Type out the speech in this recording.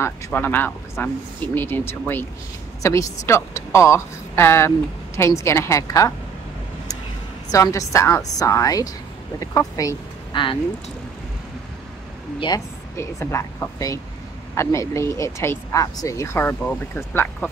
Much while I'm out because I'm keep needing to wee. So we stopped off. Kane's getting a haircut. So I'm just sat outside with a coffee, and yes, it is a black coffee. Admittedly, it tastes absolutely horrible because black coffee.